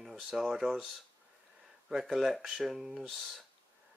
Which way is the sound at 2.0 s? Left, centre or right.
Centre.